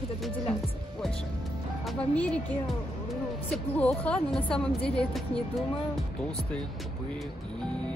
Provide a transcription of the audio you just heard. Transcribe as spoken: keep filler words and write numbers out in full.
Хотят выделяться больше. А в Америке, ну, все плохо, но на самом деле я так не думаю. Толстые, тупые и.